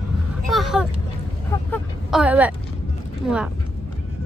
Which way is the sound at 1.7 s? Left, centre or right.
Centre.